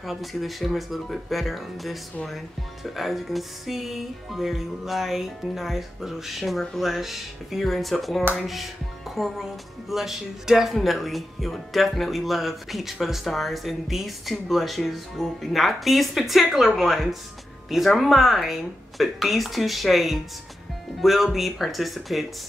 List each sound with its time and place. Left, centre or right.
0.0 s speech: centre